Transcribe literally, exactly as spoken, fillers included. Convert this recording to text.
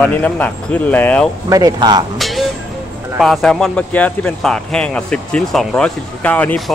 ตอนนี้น้ำหนักขึ้นแล้ว ไม่ได้ถาม ปลาแซลมอนเมื่อกี้ที่เป็นตากแห้งอ่ะสิบชิ้นสองร้อยสี่สิบเก้าอันนี้พอ